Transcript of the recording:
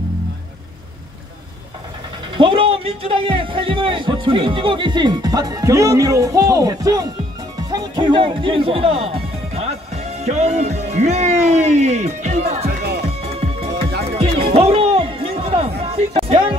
더불어민주당의 살림을 책임지고 계신 박경미로 윤호중 사무총장님이십니다. 박경미. 더불어민주당 양.